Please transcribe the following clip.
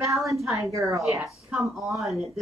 Valentine Girl. Yes. Come on.